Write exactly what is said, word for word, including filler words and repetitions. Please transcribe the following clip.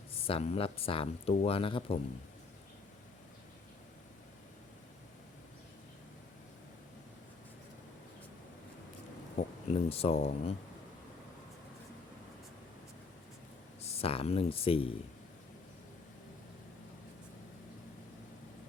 สำหรับ สาม ตัวนะครับผม หกหนึ่งสอง สามหนึ่งสี่